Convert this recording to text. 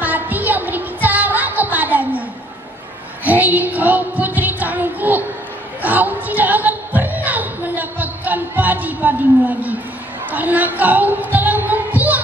Padi yang berbicara kepadanya. Hei kau Putri Canggu, kau tidak akan pernah mendapatkan padi-padimu lagi, karena kau telah membuang.